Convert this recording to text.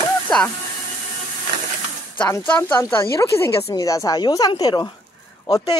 자, 짠짠짠짠 이렇게 생겼습니다. 자, 요 상태로 어때요?